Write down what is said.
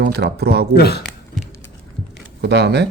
형태를 앞으로 하고 그 다음에.